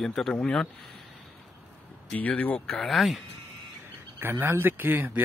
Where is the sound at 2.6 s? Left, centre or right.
Centre.